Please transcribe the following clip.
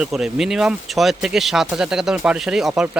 করে মিনিমাম 6 থেকে 7 হাজার টাকা দামের পাটি শাড়ি অফার।